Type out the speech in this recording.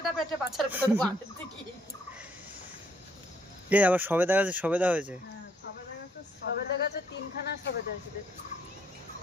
পেটে পাচার করে দেবো আগের থেকে। এই আবার সবেদা গাছে সবেদা হয়েছে। সবেদা গাছে তিনখানা সবেদা হয়েছে দেখ।